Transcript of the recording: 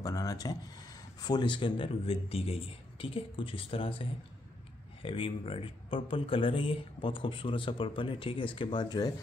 बनाना चाहें, फुल इसके अंदर विड्थ दी गई है, ठीक है। कुछ इस तरह से है, heavy embroidered purple colour है, ये बहुत खूबसूरत सा पर्पल है, ठीक है। इसके बाद जो है।